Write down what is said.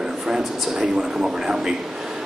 In France and said, hey, you want to come over and help me?